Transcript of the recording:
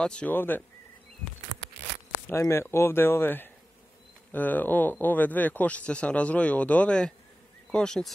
Ovde. Naime, ovde ove dve košnice sam razdvojio od ove košnice.